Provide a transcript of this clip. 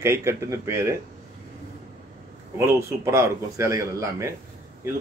கைக்கட்டுன்னு பேர். அவ்வளவு சூப்பராக இருக்கும் சேலைகள் எல்லாமே. இது.